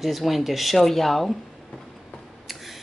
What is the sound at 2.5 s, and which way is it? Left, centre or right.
Scissors, centre.